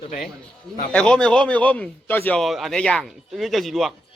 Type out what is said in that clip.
ตัวไหน ไอ้โคม ไอ้โคม ไอ้โคม เจ้าสิเอาอันไหนย่าง หรือเจ้าสิลวก